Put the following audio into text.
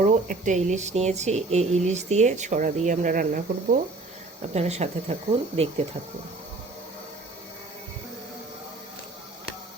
বড় একটা ইলিশ নিয়েছি, এই ইলিশ দিয়ে ছড়া দিয়ে আমরা রান্না করব। আপনারা সাথে থাকুন, দেখতে থাকুন।